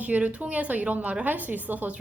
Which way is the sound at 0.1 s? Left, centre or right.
Right.